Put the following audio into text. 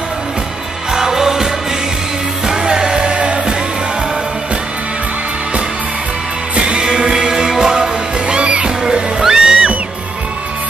I wanna be forever young. Do you really wanna live forever?